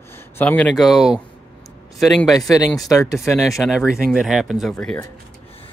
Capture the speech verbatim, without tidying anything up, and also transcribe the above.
So I'm gonna go fitting by fitting, start to finish on everything that happens over here.